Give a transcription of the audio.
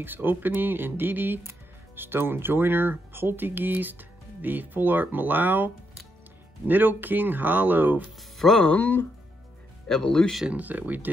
Opening, Indeedee, Stone Joiner, Polteageist, the Full Art Mallow, Nidoking Hollow from Evolutions that we did.